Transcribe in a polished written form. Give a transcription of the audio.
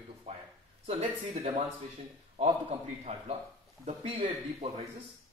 To fire. So let's see the demonstration of the complete heart block. The P wave depolarizes.